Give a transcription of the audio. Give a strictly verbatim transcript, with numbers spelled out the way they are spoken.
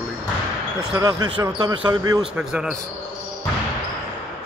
Nešto razmišljam o tome šta bi bio uspeh za nas.